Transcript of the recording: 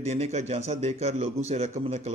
देने का झांसा देकर लोगों से रकम।